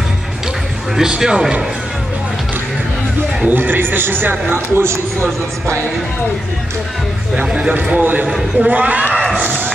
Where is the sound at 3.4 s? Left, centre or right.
Right.